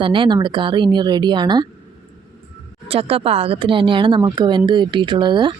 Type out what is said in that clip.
തന്നെ നമ്മുടെ കറി ഇനി റെഡിയാണ്. ചക്ക പാകത്തിന് തന്നെയാണ് നമുക്ക് വെന്ത് കിട്ടിയിട്ടുള്ളത്.